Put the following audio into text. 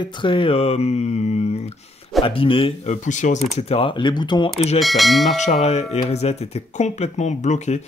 Très abîmée, poussiéreuse, etc. Les boutons eject, marche arrêt et reset étaient complètement bloqués.